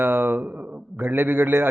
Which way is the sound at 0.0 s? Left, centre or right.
Right.